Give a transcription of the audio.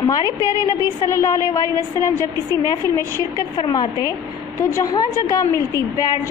हमारे प्यारे नबी सल्लल्लाहु अलैहि वसल्लम जब किसी महफिल में शिरकत फरमाते तो जहाँ जगह मिलती बैठ।